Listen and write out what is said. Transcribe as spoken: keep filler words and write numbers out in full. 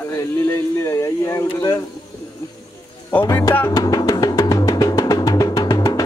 එල්ලිලා එල්ලිලා ඇයි ඈ උඩට? ඔව්.